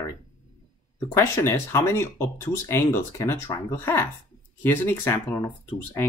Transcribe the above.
The question is, how many obtuse angles can a triangle have? Here's an example on obtuse angles.